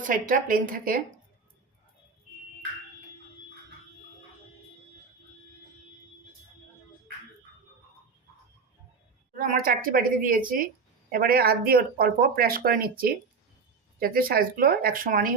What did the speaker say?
সাইডটা প্লেন থাকে। আমার চারটি বাটিতে দিয়েছি। এবারে হাত দিয়ে অল্প প্রেস করে নিচ্ছি যাতে সাইজগুলো এক সমানই।